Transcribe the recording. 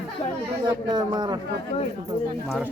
आपल्या महाराष्ट्रात. महाराष्ट्र.